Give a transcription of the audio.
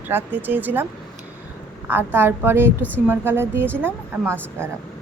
রাখতে চেয়েছিলাম। আর তারপরে একটু সিমার কালার দিয়েছিলাম আর মাস্কারা।